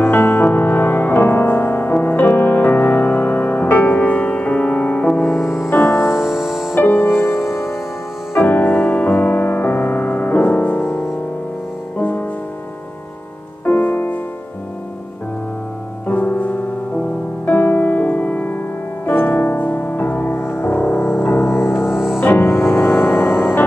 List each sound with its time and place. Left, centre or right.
0.0 s music: left; by 5.3 s centre
5.4 s music: left
5.7 s music: left
6.2 s music: centre
6.7 s music: left
8.4 s music: left
12.0 s music: left
13.7 s music: left
16.1 s piano: left
17.5 s music: left
20.3 s music: left
21.9 s music: centre
22.2 s music: left